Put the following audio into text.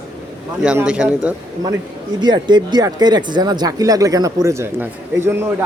Yam দেখানি তো। মানে ই দিয়া টেপ দিয়ে আটকাই রাখছে, যেন ঝাঁকি লাগলে কেন পড়ে যায় না। এই জন্য ওইটা।